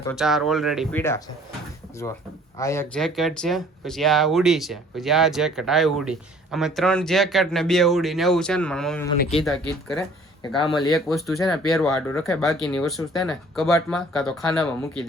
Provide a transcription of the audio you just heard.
તો ચાર ઓલરેડી પીડા છે. જો, આ એક જેકેટ છે, પછી આ હુડી છે, પછી આ જેકેટ, આ હુડી. અમે ત્રણ જેકેટ ને બે હુડી ને એવું છે ને. મારા મમ્મી મને કીધા કીધ કરે કે કામલ એક વસ્તુ છે ને પહેરવા હાટું રખે, બાકીની વસ્તુ છે ને કબાટમાં કાં તો ખાનામાં મૂકી દે.